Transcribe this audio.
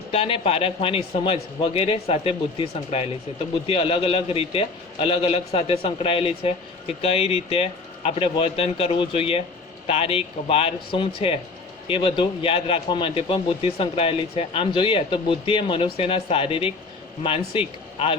પોતાને પારખવાની સમજ વગેરે સાથે બુદ્ધિ સંકળાયેલી છે. તો બુદ્ધિ અલગ અલગ રીતે અલગ અલગ સાથે સંકળાયેલી છે કે કઈ રીતે આપણે વર્તન કરવું જોઈએ, તારીખ, વાર શું છે, એ બધું યાદ રાખવા માટે પણ બુદ્ધિ સંકળાયેલી છે. આમ જોઈએ તો બુદ્ધિ એ મનુષ્યના શારીરિક, માનસિક.